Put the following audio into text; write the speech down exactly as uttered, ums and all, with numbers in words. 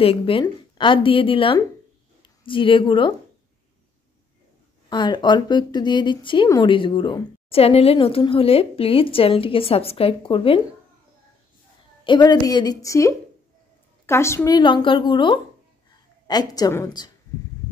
দেখবেন। আর দিয়ে দিলাম জিরে গুঁড়ো, আর অল্প একটু দিয়ে দিচ্ছি মরিচ গুঁড়ো। চ্যানেলে নতুন হলে প্লিজ চ্যানেলটিকে সাবস্ক্রাইব করবেন। এবারে দিয়ে দিচ্ছি কাশ্মীরি লঙ্কার গুঁড়ো এক চামচ।